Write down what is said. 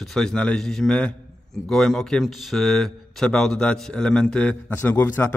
Czy coś znaleźliśmy gołym okiem, czy trzeba oddać elementy, znaczy no głowicę na